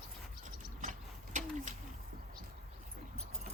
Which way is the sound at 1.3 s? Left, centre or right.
Right.